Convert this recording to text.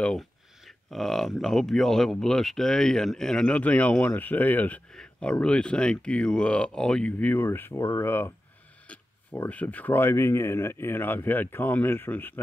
So I hope you all have a blessed day. And another thing I want to say is I really thank you, all you viewers, for subscribing, and I've had comments from